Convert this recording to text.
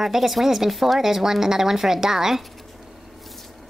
Our biggest win has been 4. There's another one for $1.